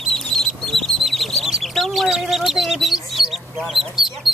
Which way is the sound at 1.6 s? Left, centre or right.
Centre.